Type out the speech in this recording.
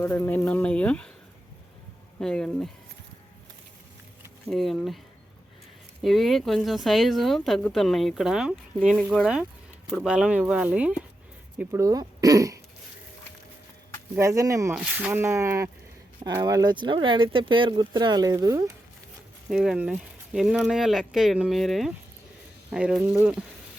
చూడండి ఎన్ని ఉన్నాయో. ఇదిగోండి ఇదిగోండి, ఇవి కొంచెం సైజు తగ్గుతున్నాయి ఇక్కడ. దీనికి కూడా ఇప్పుడు బలం ఇవ్వాలి. ఇప్పుడు గజనిమ్మ మొన్న వాళ్ళు వచ్చినప్పుడు అడిగితే పేరు గుర్తు రాలేదు. ఇదిగోండి ఎన్ని ఉన్నాయో లెక్కేయండి మీరే. అవి రెండు.